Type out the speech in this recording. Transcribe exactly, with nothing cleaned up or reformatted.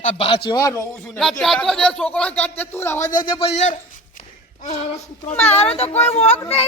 આ ભા ચેવા રોવું છું. ના, ત્યાં તો જે છોકરો કાઢ, તું રવા દેજે ભાઈ યાર. આ કૂતરો. મારો તો કોઈ વોક નહીં.